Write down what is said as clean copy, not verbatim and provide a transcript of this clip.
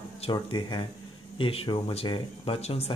छोड़ती है। यीशु मुझे बच्चों।